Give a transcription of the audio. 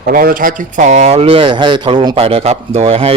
เราจะใช้จิ๊กซอว์เลื่อยให้ทะลุลงไปเลยครับ โดยให้